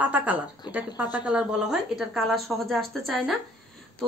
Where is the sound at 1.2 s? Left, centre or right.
Centre.